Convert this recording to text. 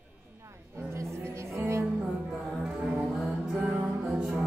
No, just for this week. In the back, rolling down the track.